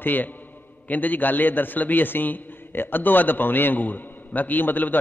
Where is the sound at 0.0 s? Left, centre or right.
Left.